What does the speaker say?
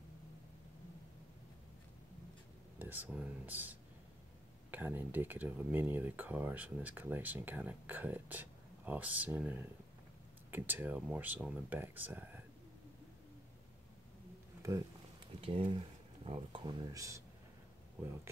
This one's kind of indicative of many of the cards from this collection, kind of cut off center. You can tell more so on the back side. But again, all the corners well.